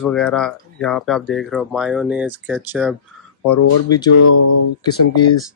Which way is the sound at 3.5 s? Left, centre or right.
Left.